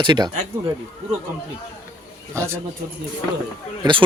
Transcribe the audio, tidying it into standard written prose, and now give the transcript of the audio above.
আচ্ছা, এটা একদম রেডি, পুরো কমপ্লিট। এটা আছে আপনার 14, 16,000। এটা।